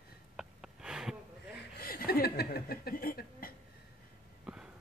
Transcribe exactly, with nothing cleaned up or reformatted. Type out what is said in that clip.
I won't go there.